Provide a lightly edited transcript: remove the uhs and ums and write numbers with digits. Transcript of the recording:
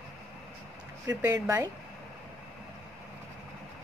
Prepared by.